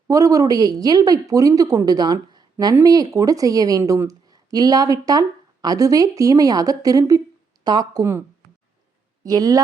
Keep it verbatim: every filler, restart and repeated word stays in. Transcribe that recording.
ஒருவருடைய இயல்பை புரிந்து கொண்டுதான் நன்மையை கூட செய்ய வேண்டும். இல்லாவிட்டால் அதுவே தீமையாக திரும்பி தாக்கும். எல்லா.